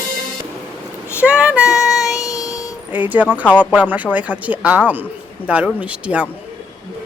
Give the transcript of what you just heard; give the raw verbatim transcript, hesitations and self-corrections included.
এই যে এখন খাওয়ার পর আমরা সবাই খাচ্ছি আম, দারুণ মিষ্টি আম।